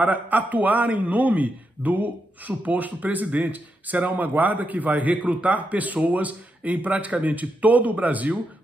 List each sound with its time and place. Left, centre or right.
0.0 s a man's voice: right